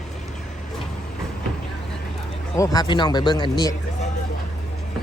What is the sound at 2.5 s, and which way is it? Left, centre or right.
A man's voice, centre.